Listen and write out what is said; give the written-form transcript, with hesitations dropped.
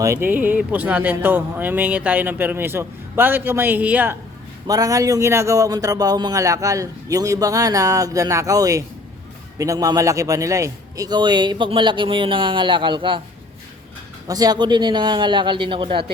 Ay, di i-post natin to. Ay, humingi tayo ng permiso. Bakit ka mahihiya? Marangal yung ginagawa mong trabaho, mga lakal. Yung iba nga nagnanakaw eh. Pinagmamalaki pa nila eh. Ikaw eh, ipagmalaki mo yung nangangalakal ka. Kasi ako din eh, nangangalakal din ako dati.